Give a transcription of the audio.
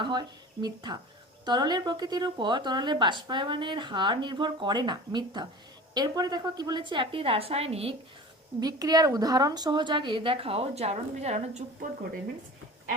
হয়, মিথ্যা। তরলের প্রকৃতির উপর তরলের বাষ্পায়নের হার নির্ভর করে না, মিথ্যা। এরপরে দেখো কি বলেছে, একটি রাসায়নিক বিক্রিয়ার উদাহরণ সহযোগে দেখাও জারণ বিজারণ যুগপৎ ঘটে, মিনস।